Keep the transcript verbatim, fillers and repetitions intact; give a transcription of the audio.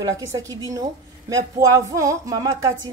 Tolakisaki bino, mais poivron mama kati.